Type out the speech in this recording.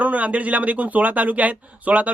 नांदेड जिल्ह्यामध्ये एकूण 16 तालुके आहेत. 16.